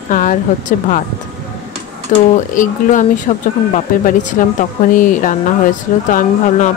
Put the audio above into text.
আর হচ্ছে ভাত। তো এগুলো আমি সব যখন বাপের বাড়ি ছিলাম তখনই রান্না হয়েছিল। তো আমি ভাবলাম।